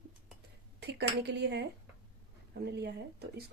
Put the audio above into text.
Thick करने के लिए है, हमने लिया है। तो इसको।